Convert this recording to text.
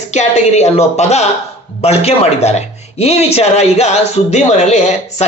Category ಅನ್ನೋ ಪದ ಬಳಕೆ ಮಾಡಿದ್ದಾರೆ. ಈ ವಿಚಾರ ಈಗ ಸುದ್ದಿ ಮನೆಯಲ್ಲಿ.